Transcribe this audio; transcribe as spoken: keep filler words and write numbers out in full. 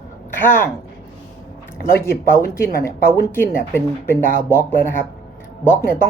ข้าง เราหยิบเปาวุ้นจิ้นมาเนี่ยเปาวุ้นจิ้นเนี่ยเป็นเป็นดาวบล็อกแล้วนะครับบล็อกเนี่ยต้อง